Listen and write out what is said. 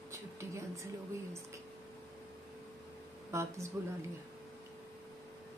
छुट्टी कैंसिल हो गई उसकी, वापस बुला लिया।